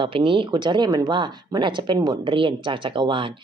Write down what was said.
ต่อไปนี้คุณจะเรียกมันว่ามันอาจจะเป็นบทเรียนจากจักรวาล